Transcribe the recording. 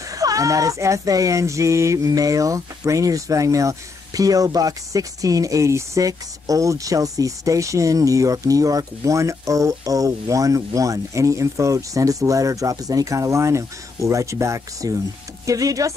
And that is FANG Mail, Braineaters Fang Mail, P.O. Box 1686, Old Chelsea Station, New York, New York, 10011. Any info, send us a letter, drop us any kind of line, and we'll write you back soon. Give the address.